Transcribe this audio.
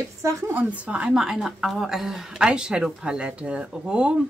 Sachen und zwar einmal eine Eyeshadow-Palette.